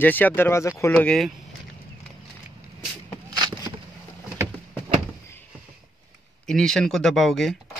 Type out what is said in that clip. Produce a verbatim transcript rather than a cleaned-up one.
जैसे आप दरवाज़ा खोलोगे, इग्निशन को दबाओगे।